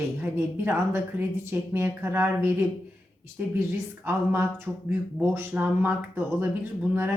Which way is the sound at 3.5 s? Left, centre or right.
Right.